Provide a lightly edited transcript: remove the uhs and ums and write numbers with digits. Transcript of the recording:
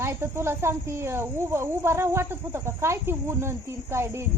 नाही तर तुला सांगते, उभा उभा राहू वाटत होतं का काय? ती ऊन अन तीन काय डेंजर.